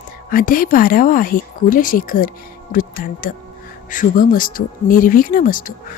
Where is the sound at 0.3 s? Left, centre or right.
Left.